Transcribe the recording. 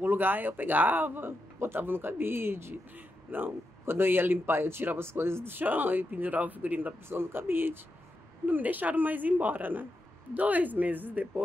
Lugar, eu pegava, botava no cabide. Não. Quando eu ia limpar, eu tirava as coisas do chão e pendurava o figurino da pessoa no cabide. Não me deixaram mais ir embora, né? 2 meses depois,